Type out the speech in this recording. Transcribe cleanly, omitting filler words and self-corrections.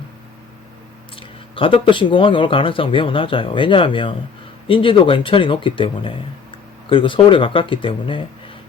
가덕도 신공항이 올 가능성 매우 낮아요. 왜냐하면 인지도가 인천이 높기 때문에, 그리고 서울에 가깝기 때문에.